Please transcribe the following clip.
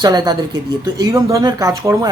চালায় তাদেরকে দিয়ে। তো এইরকম ধরনের কাজকর্ম।